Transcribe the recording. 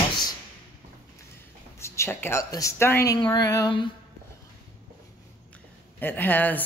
Let's check out this dining room. It has